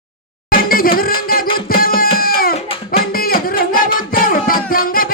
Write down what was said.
బండి ఎదురుంగా గుద్దావు, బండి ఎదురుంగా గుద్దావు, భద్రంగా.